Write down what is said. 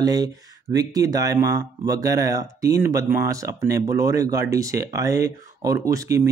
वाले विक्की दायमा वगैरह 3 बदमाश अपने बोलेरो गाड़ी से आए और उसकी।